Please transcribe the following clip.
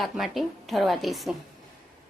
માટે ઠરવા દઈશું.